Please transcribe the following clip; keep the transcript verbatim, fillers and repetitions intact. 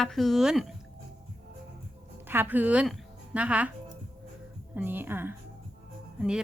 พื้น ทาพื้นนะคะ อันนี้อ่ะ อันนี้